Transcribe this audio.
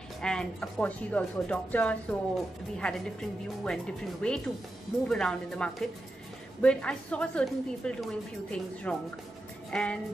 And of course, she's also a doctor, so we had a different view and different way to move around in the market. But I saw certain people doing few things wrong. And